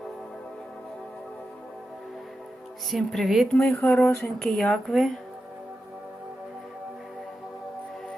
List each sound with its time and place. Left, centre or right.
2.9 s speech: centre
3.5 s speech: centre